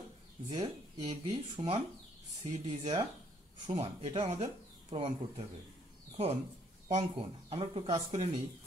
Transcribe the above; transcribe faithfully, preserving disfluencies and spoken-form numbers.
যে A B সমান C D যা সমান, এটা আমাদের প্রমাণ করতে হবে। এখন অঙ্কন আমরা একটু কাজ করে নিই।